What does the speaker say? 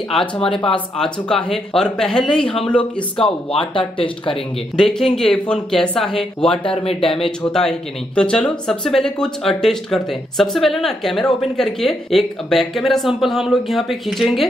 आज हमारे पास आ चुका है और पहले ही हम लोग इसका वाटर टेस्ट करेंगे, देखेंगे ये फोन कैसा है, वाटर में डैमेज होता है कि नहीं। तो चलो सबसे पहले कुछ टेस्ट करते हैं। सबसे पहले ना कैमरा ओपन करके एक back camera sample हम लोग यहाँ पे खींचेंगे।